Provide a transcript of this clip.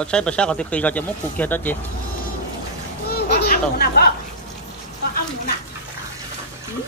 Sai bà sao có thể khi ra cho mốt phụ kia đó chị.